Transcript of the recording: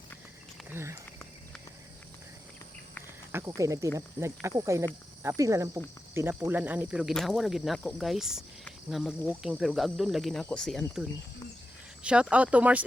Ako kay nag apil na lang pug tinapulan ani, pero ginawa ra gyud nako, guys, nga mag-walking, pero gaagdon lagi nako si Anthony. Shout out to Mars.